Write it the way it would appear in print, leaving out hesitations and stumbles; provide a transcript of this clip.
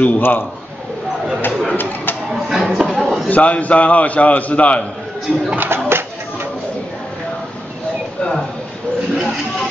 5号、33号小尔斯大人。